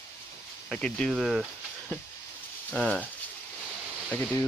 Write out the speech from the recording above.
I could do the I could do